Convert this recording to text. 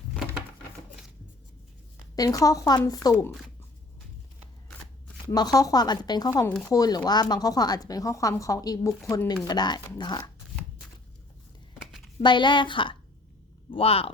เป็นข้อความสุ่ม บางข้อความอาจจะเป็นข้อความของคุณ หรือว่าบางข้อความอาจจะเป็นข้อความของอีกบุคคลหนึ่งก็ได้นะคะ ใบแรกค่ะ ว้าว